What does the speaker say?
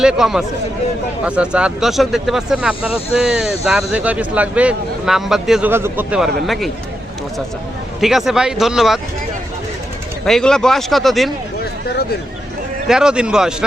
কম আছে। আচ্ছা আচ্ছা, আর দর্শক দেখতে পাচ্ছেন আপনার হচ্ছে যার যে কয় পিস লাগবে নাম্বার দিয়ে যোগাযোগ করতে পারবেন নাকি? আচ্ছা আচ্ছা, ঠিক আছে ভাই, ধন্যবাদ। ভাই এগুলা বয়স কত দিন? 13 দিন। 13 দিন বয়স।